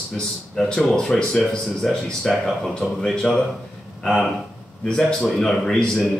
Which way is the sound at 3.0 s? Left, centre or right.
Centre.